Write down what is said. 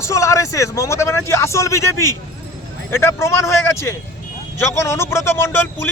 আসল আরএসএস, মমতা ব্যানার্জি আসল বিজেপি, এটা প্রমাণ হয়ে গেছে। যখন অনুব্রত মণ্ডল পুলিশ।